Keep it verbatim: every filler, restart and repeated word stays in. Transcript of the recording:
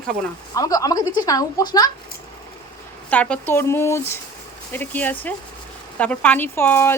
খাবো না। আমাকে আমাকে দিচ্ছিস কেন? উপোস না। তারপর তরমুজ, এটা কি আছে? তারপর পানি ফল।